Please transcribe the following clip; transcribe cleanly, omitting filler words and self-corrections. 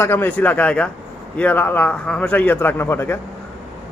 हम ऐसी लगाएगा, ये हमेशा याद रखना पड़ेगा।